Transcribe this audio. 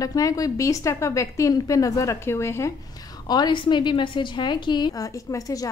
रखना है, कोई बीस्ट टाइप का व्यक्ति इन पे नज़र रखे हुए है। और इसमें भी मैसेज है कि एक मैसेज।